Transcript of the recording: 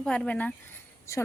পারবে না।